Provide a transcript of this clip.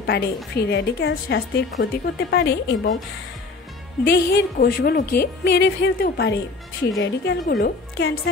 পারে। Free radical স্বাস্থ্যের ক্ষতি করতে পারে এবং দেহের কোষগুলোকে মেরে ফেলতেও পারে। Free র্যাডিক্যালগুলো cancer.